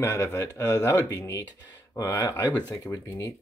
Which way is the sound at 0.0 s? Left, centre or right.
Left.